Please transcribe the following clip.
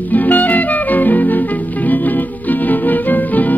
(no speech)